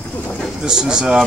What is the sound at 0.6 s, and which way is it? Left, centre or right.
Speech, centre.